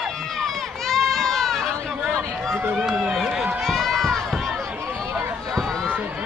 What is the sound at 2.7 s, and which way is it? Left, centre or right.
Run, centre.